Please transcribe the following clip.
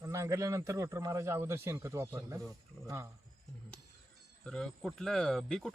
नांगरल्यानंतर रोटर मारायच्या अगोदर शेणखत वापरलं. शेणखत वापरलं. हा. तर कुठलं बी कुठलं?